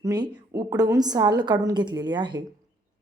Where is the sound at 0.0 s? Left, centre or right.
Centre.